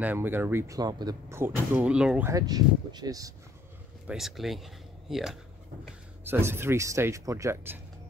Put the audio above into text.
Then we're going to replant with a Portugal laurel hedge, which is basically here. So it's a three-stage project.